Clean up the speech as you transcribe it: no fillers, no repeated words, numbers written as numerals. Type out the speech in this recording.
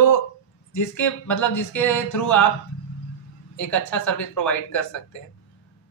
तो जिसके थ्रू आप एक अच्छा सर्विस प्रोवाइड कर सकते हैं।